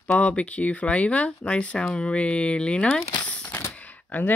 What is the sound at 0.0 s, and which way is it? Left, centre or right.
Speech, left.